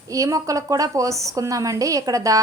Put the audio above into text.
ఈ మొక్కలకు కూడా పోసుకుందామండి. ఇక్కడ.